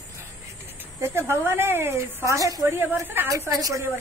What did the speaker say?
ଯେତେ ଭଗବାନ 120 ବର୍ଷରେ ଆଉ 120 ବର୍ଷ।